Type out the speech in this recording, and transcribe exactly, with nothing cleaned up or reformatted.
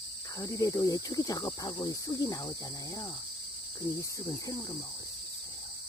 가을이라도 예초기 작업하고 이 쑥이 나오잖아요. 그럼 이 쑥은 생으로 먹을 수 있어요.